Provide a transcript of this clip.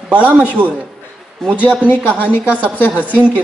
बड़ा मशहूर है। मुझे अपनी कहानी का सबसे हसीन।